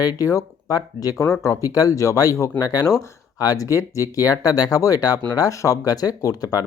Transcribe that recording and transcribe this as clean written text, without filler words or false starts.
হোক বা যে কোনো ট্রপিক্যাল জবাই হোক না কেন, আজকের যে কেয়ারটা দেখাবো এটা আপনারা সব গাছে করতে পারবেন।